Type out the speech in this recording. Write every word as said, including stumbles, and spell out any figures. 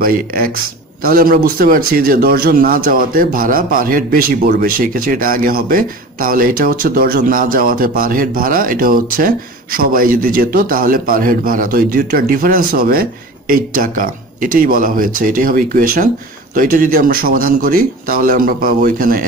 By x. তাহলে আমরা বুঝতে পারছি যে দশজন না যাওয়াতে ভাড়া পার হেড বেশি পড়বে, সেই ক্ষেত্রে এটা আগে হবে। তাহলে এটা হচ্ছে দশজন না যাওয়াতে পার হেড ভাড়া, এটা হচ্ছে সবাই যদি যেত তাহলে পার হেড ভাড়া। তো এই দুইটার ডিফারেন্স হবে এইট টাকা, এটাই বলা হয়েছে, এটাই হবে ইকুয়েশন। তো এটা যদি আমরা সমাধান করি তাহলে আমরা পাবো এখানে।